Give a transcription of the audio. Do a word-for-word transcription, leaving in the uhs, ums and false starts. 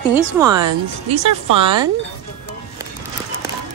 These ones. These are fun.